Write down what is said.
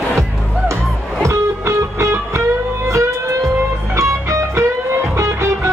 (no speech)